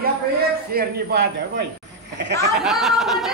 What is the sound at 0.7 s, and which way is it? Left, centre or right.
A man's voice, right.